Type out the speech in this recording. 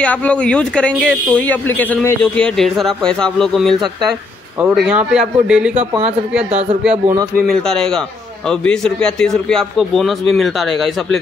आप लोग यूज करेंगे तो ही एप्लीकेशन में जो कि है ढेर सारा पैसा आप लोग को मिल सकता है। और यहाँ पे आपको डेली का 5 रुपया 10 रुपया बोनस भी मिलता रहेगा और 20 रुपया 30 रुपया आपको बोनस भी मिलता रहेगा इस एप्लीकेशन।